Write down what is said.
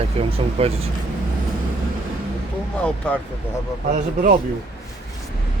Jakiego muszę mu powiedzieć. Tu ma oparto to chyba. Ale żeby robił.